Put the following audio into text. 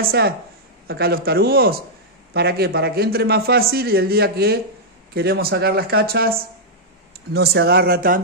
Acá los tarugos. ¿Para qué? Para que entre más fácil y el día que queremos sacar las cachas no se agarra